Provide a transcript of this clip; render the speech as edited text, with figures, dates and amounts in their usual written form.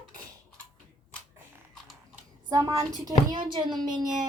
Zaman tükeniyor canım benim.